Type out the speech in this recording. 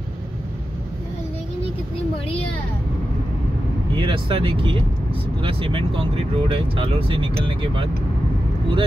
लेकिन ये कितनी बड़ी है। ये रास्ता देखिए, पूरा cement concrete road है। जालोर से निकलने के बाद पूरा।